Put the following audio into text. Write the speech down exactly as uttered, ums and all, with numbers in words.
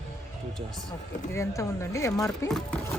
Two chains. Okay, ఇది ఎంత ఉందండి ఎంఆర్పి?